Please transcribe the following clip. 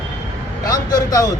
काम करीत आहोत.